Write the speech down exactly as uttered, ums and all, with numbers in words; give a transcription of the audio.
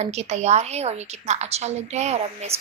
बनके तैयार है और ये कितना अच्छा लग रहा है। और अब मैं इसको।